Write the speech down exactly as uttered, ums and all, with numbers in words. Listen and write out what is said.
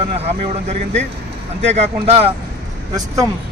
హామీ ఇవ్వడం జరిగింది. అంతేకాకుండా ప్రస్తుతం.